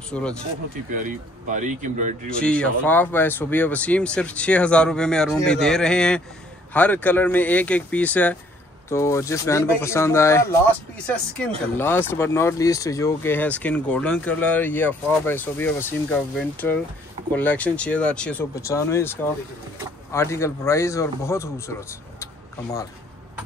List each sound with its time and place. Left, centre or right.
0.1 s speech: centre
0.9 s speech: right
2.2 s a man's voice: centre
11.7 s a man's voice: centre
22.2 s vehicle: centre